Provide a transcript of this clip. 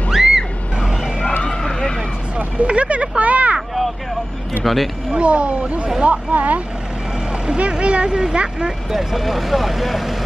Look at the fire! You got it? Whoa, there's a lot there. I didn't realise there was that much.